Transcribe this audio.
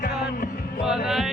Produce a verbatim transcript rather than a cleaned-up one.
กันว่าไหน